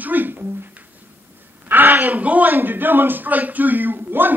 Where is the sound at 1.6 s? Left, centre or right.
Right.